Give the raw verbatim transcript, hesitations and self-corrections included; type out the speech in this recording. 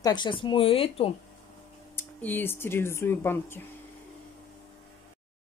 Так, сейчас мою эту и стерилизую банки.